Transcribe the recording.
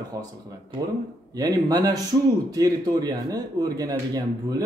Hosil qiladi, to'g'rimi? Ya'ni mana shu territoriyani o'rganadigan bo'lim.